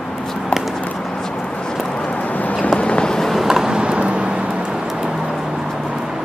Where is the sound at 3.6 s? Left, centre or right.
Right.